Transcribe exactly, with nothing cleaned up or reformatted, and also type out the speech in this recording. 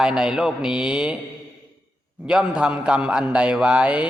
ายในโลกนี้ ย่อมทำกรรมอันใดไว้